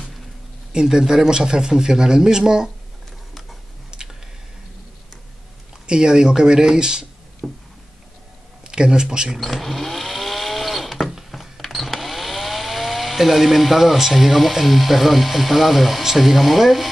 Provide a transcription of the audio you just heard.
Intentaremos hacer funcionar el mismo. Y ya digo que veréis que no es posible. El alimentador se llega a el, perdón, el taladro se llega a mover.